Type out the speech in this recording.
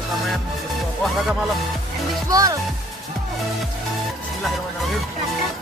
Main olahraga malam. Main baseball. Bismillahirrahmanirrahim.